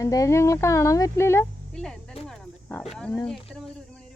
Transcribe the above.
എന്തായാലും ഞങ്ങൾ കാണാൻ പറ്റില്ലല്ലോ. ഇല്ല, എന്തായാലും കാണാൻ പറ്റും. കാരണം 8:30 മുതൽ 1 മണി.